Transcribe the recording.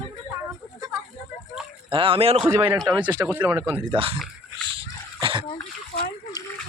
হ্যাঁ, আমি এখনো খুঁজে পাই না একটা, আমি চেষ্টা করছিলাম অনেকক্ষণ ধরে তা।